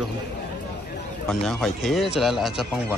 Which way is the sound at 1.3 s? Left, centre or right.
Centre.